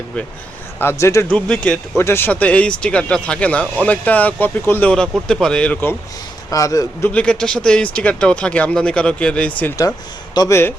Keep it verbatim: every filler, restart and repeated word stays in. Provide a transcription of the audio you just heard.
থাকবে। আর যেটা ডুপ্লিকেট ওইটার সাথে এই স্টিকারটা থাকে না, অনেকটা কপি করলে ওরা করতে পারে এরকম। আর ডুপ্লিকেটটার সাথে এই স্টিকারটাও থাকে, আমদানিকারকের এই সিলটা। তবে।